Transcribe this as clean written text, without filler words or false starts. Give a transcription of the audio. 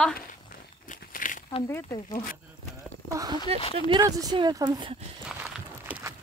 안 되겠다, 이거. 아, 네, 좀 밀어주시면 감사.